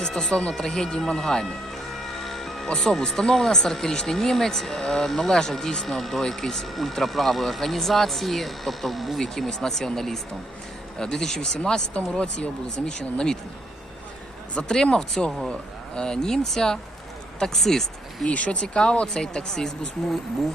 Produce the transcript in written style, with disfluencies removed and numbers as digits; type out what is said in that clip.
Стосовно трагедії в Мангаймі. Особу встановлено, 40-річний німець, належав дійсно до якоїсь ультраправої організації, тобто був якимось націоналістом. У 2018 році його було замічено на мітингу. Затримав цього німця таксист. І що цікаво, цей таксист був